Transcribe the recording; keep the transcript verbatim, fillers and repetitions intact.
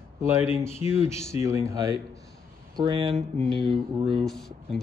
Lighting, huge ceiling height, brand new roof, and